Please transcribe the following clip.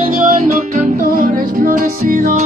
Dio en los cantores florecido.